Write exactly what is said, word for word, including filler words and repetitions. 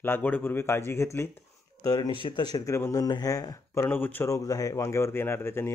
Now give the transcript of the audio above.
लागवडीपूर्वी काळजी घेतलीत तर निश्चितच शेतकरी बंधूंना ह्या पर्णगुच्छ रोग जो आहे वांग्यावरती येणार त्याच्या.